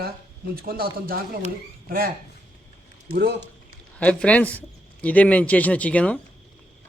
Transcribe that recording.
ముంచుకొని తాగుతాం జాంకులో కొని రే గురు. Hi friends, ఇదే మేము చేసిన చికెను.